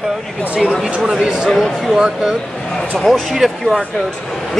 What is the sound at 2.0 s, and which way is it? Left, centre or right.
Speech, centre.